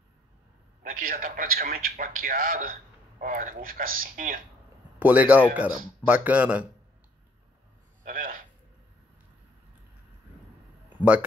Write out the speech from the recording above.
Aqui já tá praticamente plaqueada. Olha, vou ficar assim, ó. Pô, legal, cara. Bacana. Tá vendo? Bacana.